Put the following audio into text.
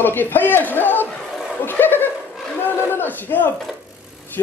كيف؟ هيا يا شباب. Okay، لا لا لا لا شباب.